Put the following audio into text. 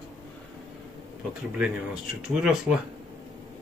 Потребление у нас чуть выросло.